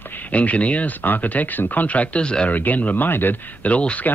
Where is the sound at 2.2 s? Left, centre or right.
Left.